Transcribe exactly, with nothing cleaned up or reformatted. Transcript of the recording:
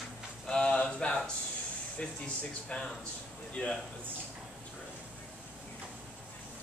Uh, it was about fifty-six pounds. Yeah, that's, that's right.